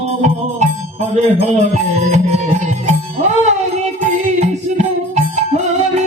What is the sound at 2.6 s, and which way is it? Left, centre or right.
Music, right.